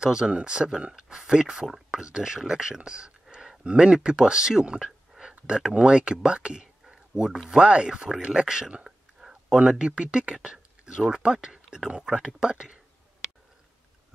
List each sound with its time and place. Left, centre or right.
0.0 s speech: centre
8.3 s a sound: centre
9.6 s speech: centre
11.4 s whispering: centre
11.9 s speech: centre